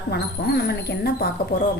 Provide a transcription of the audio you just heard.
வணக்கம். நம்ம இன்னைக்கு என்ன பார்க்க போகிறோம்?